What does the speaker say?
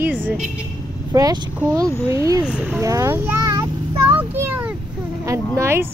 Fresh, cool breeze. Yeah. Yeah, it's so cute. And nice.